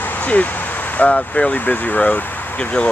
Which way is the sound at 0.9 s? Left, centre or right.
Left.